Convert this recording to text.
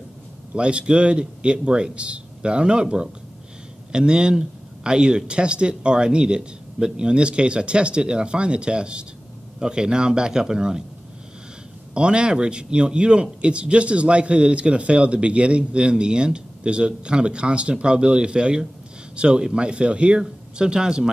Life's good, it breaks. But I don't know it broke. And then I either test it or I need it. But in this case, I test it and I find the test. Okay, now I'm back up and running. On average, you don't. It's just as likely that it's going to fail at the beginning than in the end. There's a kind of a constant probability of failure. So it might fail here. Sometimes it might.